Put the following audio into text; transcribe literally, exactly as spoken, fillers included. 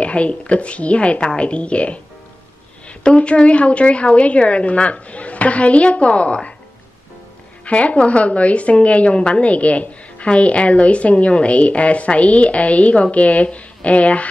係個齒係大啲嘅。到最後最後一樣啦，就係呢一個係一個女性嘅用品嚟嘅，係誒、女性用嚟誒、洗誒呢個嘅誒。呃。